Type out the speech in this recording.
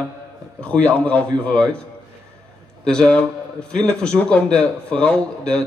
goede anderhalf uur vooruit. Dus vriendelijk verzoek om vooral de